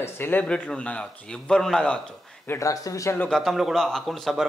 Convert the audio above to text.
సెలబ్రిటీలు ఉన్నా కావచ్చు, ఎవరున్నా కావచ్చు, ఈ డ్రగ్స్ విషయంలో గతంలో కూడా అకౌంట్ సబర్.